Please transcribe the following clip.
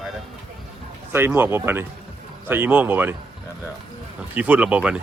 ใส่หมวกบ่ปะนี่ใส่อีโม่งบ่ปะนี่ นั่นแล้ว ขี้ฝุ่นระบบปะนี่